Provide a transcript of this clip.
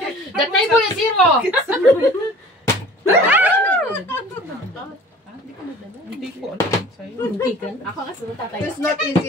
The table is zero. Hindi ko alam sa'yo. Ako kasi tatay. It's not easy.